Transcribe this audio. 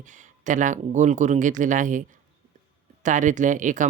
त्याला गोल करून घेतलेला आहे. तारेतल्या एका.